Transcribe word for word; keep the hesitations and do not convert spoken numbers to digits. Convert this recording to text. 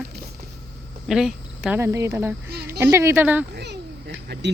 എടേ താടാ, എന്റെ കൈ താടാ, എന്റെ കൈ താടാ. അടി.